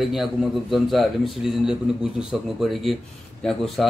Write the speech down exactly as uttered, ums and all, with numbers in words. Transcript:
यहाँको मतलब जनताहरूले पनि, सिटिजनले पनि बुझ्नु सक्नु पऱ्यो कि त्यहाँको।